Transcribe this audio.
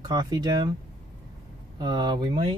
Coffee Jam. We might